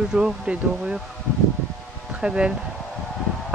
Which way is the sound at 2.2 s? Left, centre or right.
Centre.